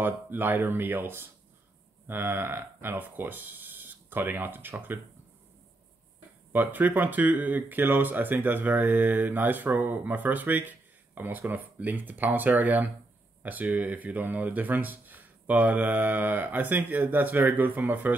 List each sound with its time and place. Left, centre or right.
0.0 s speech: right
6.5 s speech: right